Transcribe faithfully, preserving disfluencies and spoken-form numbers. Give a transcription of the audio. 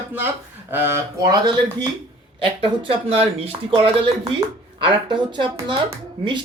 আপনার আহ, কড়া জালের ঘি, একটা হচ্ছে আপনার মিষ্টি কড়া জালের ঘি, আর একটা হচ্ছে আপনার মিষ্টি।